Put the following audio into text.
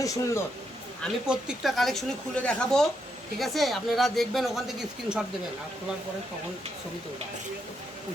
সুন্দর। আমি প্রত্যেকটা কালেকশনই খুলে দেখাবো, ঠিক আছে? আপনারা দেখবেন, ওখান থেকে স্ক্রিনশট দেবেন, আর খোলার পরে তখন ছবি তুলবা।